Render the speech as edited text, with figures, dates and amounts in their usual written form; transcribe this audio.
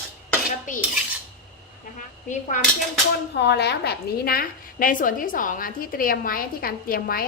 กะปิ นะคะมีความเข้มข้นพอแล้วแบบนี้นะ ในส่วนที่2ที่เตรียมไว้ที่การเตรียมไว้